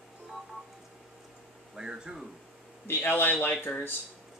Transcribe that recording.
Player 2. The LA Lakers.